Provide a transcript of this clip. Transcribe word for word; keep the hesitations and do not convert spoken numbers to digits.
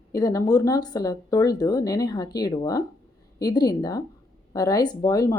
ಇದನ್ನು ಮೂರ್ನಾಲ್ಕು ಸಲ ತೊಳೆದು ನೆನೆ ಹಾಕಿ ಇಡುವ. ಇದರಿಂದ ರೈಸ್ ಬಾಯ್ಲ್.